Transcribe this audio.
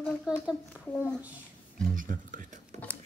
Какая-то помощь. Нужна какая-то помощь.